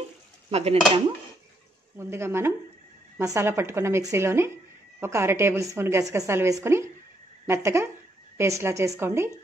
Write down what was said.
మగ్గనిద్దాము. ముందుగా మనం మసాలా పట్టుకున్న మిక్సీలోనే ఒక అర టేబుల్ స్పూన్ గసగసాలు వేసుకుని మెత్తగా పేస్ట్లా చేసుకోండి.